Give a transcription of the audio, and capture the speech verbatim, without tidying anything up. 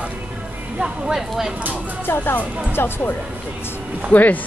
不会不会，叫到叫错人了，对不起。不会。